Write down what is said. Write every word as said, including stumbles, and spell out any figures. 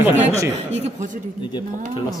혹시 이게 버즐이구나. 이게 갤럭시.